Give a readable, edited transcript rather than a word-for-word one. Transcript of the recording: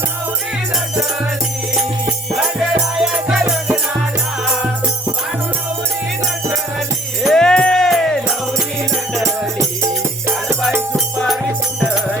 नवरी नटली खंडेरायाच्या लग्नाला, बानू नवरी नटली. ए नवरी नटली, काळबाई सुपारी फुटली.